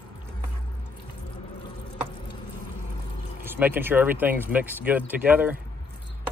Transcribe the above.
Just making sure everything's mixed good together.